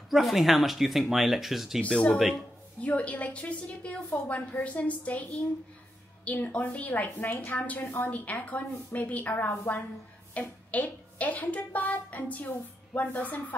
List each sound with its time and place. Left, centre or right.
0.1 s speech: centre
1.8 s a woman's voice: centre